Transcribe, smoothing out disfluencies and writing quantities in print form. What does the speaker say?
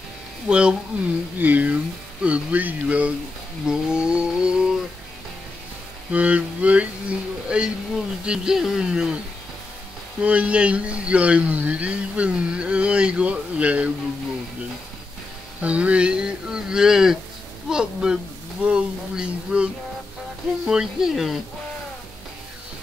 Welcome to a vlog for April 2009. My name is Simon Stevens and I got there recorded. And the problem for my channel.